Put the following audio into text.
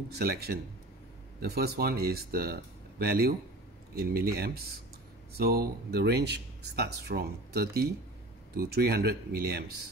Selection. The first one is the value in milliamps. So the range starts from 30 to 300 milliamps.